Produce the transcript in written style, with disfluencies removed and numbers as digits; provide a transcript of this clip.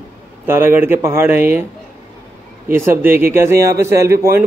तारागढ़ के पहाड़ हैं ये सब देखिए कैसे यहाँ पे सेल्फी पॉइंट।